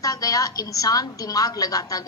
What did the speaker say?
गया, इंसान दिमाग लगाता।